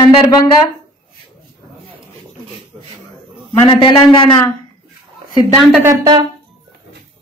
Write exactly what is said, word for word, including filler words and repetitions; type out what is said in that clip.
సందర్భంగా మన తెలంగాణ సిద్ధాంతకర్త.